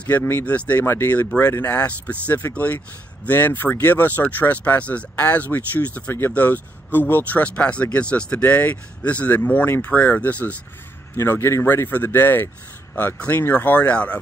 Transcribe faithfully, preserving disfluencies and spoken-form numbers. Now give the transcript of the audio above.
Give me this day my daily bread, and ask specifically. Then forgive us our trespasses as we choose to forgive those who will trespass against us today. This is a morning prayer. This is, you know, getting ready for the day. Uh, clean your heart out of